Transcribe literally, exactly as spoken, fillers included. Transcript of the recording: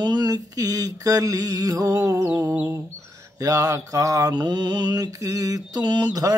की कली हो या कानून की तुम धर।